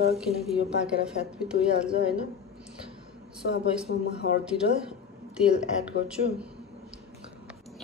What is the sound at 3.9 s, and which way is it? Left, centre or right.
Speech, left.